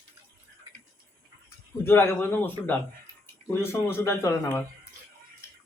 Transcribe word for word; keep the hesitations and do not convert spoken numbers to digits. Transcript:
পুজোর আগে পর্যন্ত মসুর ডাল, পুজোর সময় মসুর ডাল চলে না আবার।